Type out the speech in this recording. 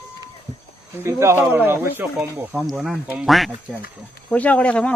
চিন্তা করবা না, অবশ্য কমবো। কমবো না? কমবো। আচ্ছা, আচ্ছা। পয়সা কড়ি কেমন?